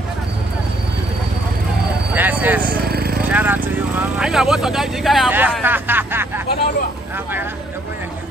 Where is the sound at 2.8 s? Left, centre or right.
Right.